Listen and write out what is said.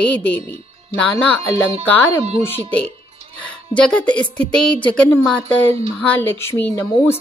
देवी नाना अलंकार भूषिते जगत स्थिते जगन्मातर महालक्ष्मी।